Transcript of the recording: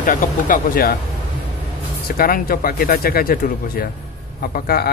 Tidak kebuka bos ya. Sekarang coba kita cek aja dulu bos ya, apakah